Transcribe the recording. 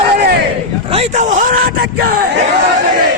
ರೈತ ಹೋರಾಟಕ್ಕೆ.